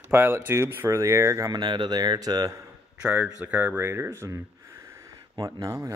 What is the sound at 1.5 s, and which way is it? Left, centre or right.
Speech, right.